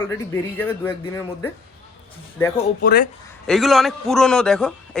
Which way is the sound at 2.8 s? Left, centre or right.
Left.